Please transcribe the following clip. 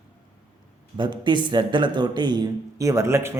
భక్తి శ్రద్ధలతోటి ఈ వరలక్ష్మి.